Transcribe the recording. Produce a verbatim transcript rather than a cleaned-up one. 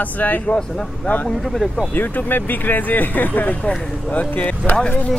विश्वास है ना, मैं आपको यूट्यूब में देखता हूँ। यूट्यूब में बिक रहे जी। देखता हूँ। ओके। जहाँ ये नहीं।